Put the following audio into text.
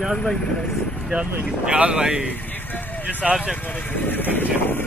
भाई, ये साहब चेक।